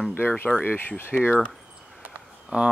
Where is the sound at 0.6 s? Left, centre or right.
Left.